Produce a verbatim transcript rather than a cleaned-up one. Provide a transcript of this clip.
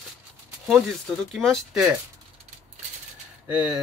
本日届きまして、えー